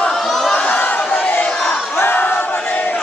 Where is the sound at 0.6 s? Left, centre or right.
Left.